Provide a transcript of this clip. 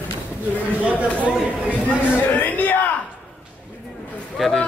India! Get.